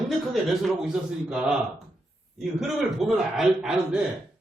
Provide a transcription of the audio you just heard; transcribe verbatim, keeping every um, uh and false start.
강력하게 매수를 하고 있었으니까 이 흐름을 보면 알, 아는데.